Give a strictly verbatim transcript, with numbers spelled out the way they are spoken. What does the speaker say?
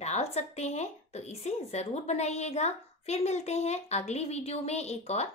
डाल सकते हैं। तो इसे ज़रूर बनाइएगा। फिर मिलते हैं अगली वीडियो में एक और।